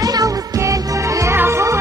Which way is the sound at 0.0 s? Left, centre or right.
Right.